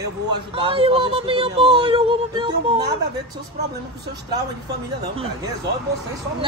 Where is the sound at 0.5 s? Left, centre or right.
Centre.